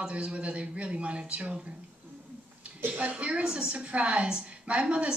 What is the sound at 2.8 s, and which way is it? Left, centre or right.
Speech, right.